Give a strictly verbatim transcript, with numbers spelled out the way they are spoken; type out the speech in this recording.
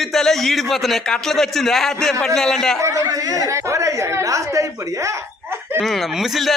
జీవితాలే ఈడిపోతున్నాయి. కట్టలకు వచ్చింది అదే పట్టినాలంటే. లాస్ట్ అయిపోయి. ముసలి.